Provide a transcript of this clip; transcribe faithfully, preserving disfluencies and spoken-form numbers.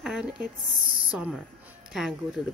And it's summer. Can't go to the